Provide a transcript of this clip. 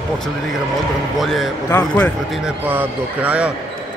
Počeli da igramo odbranu bolje od druge četvrtine pa do kraja.